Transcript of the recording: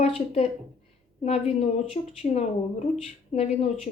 Бачите, на віночок чи на обруч. На віночок.